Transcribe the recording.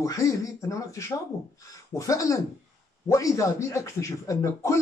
يوحي لي أن هناك تشابه. وفعلا وإذا بي أكتشف أن كل.